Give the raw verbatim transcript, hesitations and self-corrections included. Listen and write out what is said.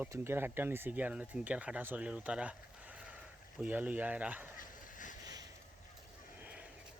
তিনকের খাটটা নিচে গিয়ে আর তিনকের খাটা চলে তারা বইয়া লইয়া এরা।